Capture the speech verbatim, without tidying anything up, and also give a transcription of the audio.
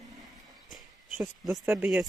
Щось до себе я.